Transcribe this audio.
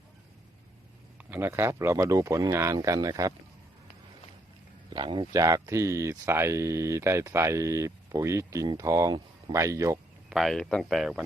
เอานะครับ เรามาดูผลงานกันนะครับ หลังจากที่ ได้ใส่ปุ๋ยกิ่งทองใบหยกไปตั้งแต่วัน